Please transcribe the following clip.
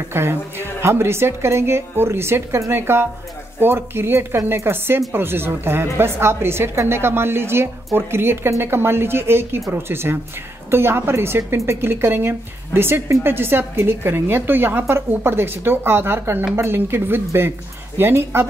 रखा है। हम रीसेट करेंगे और रीसेट करने का और क्रिएट करने का सेम प्रोसेस होता है। बस आप रीसेट करने का मान लीजिए और क्रिएट करने का मान लीजिए, एक ही प्रोसेस है। तो यहाँ पर रीसेट पिन पे क्लिक करेंगे। रीसेट पिन पे जैसे आप क्लिक करेंगे तो यहाँ पर ऊपर देख सकते हो Aadhaar card number linked with bank, यानी अब।